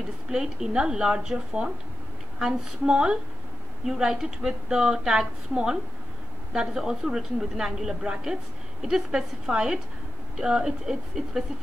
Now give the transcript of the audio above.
Displayed in a larger font, and small, you write it with the tag small, that is also written within angular brackets. It is specified, it specifies.